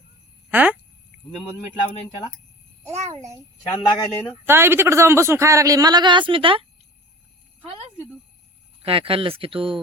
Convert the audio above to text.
हा. लिंबून मीठ लावलंय ना त्याला? लावलंय. छान लागायलंय ना. ताई बी तिकडे जाऊन बसून खायला लागली. मला ग अस्मिता? खाल्लंस की तू? काय खाल्लंस की तू?